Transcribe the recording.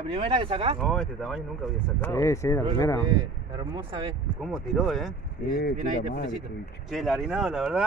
Primera que sacás? No, este tamaño nunca había sacado. Sí, la primera. Hermosa vez. ¿Cómo tiró, eh? Sí, bien ahí, te felicito. Che, el harinado, la verdad.